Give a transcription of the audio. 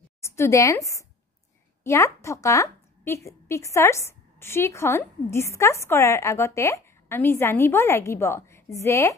Students, ইয়াত থকা pictures থ্ৰীখন discuss কৰাৰ আগতে আমি জানিব লাগিব যে।